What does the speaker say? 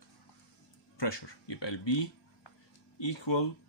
Pressure. يبقى ال P equal.